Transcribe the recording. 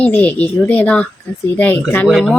เลขอีกอยู่เด้เนาะ ก็สิได้ขันน้ำม